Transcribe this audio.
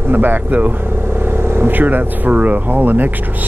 In the back though. I'm sure that's for hauling extra.